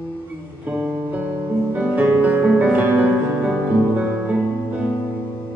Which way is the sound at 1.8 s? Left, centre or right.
Right.